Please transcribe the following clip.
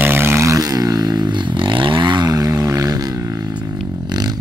(no speech)